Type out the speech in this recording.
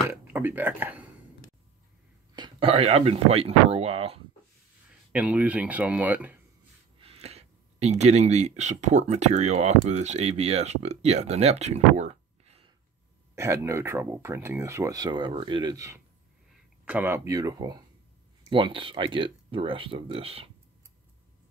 I'll be back. All right, I've been fighting for a while and losing somewhat in getting the support material off of this ABS, but yeah, the Neptune 4 had no trouble printing this whatsoever. It has come out beautiful once I get the rest of this.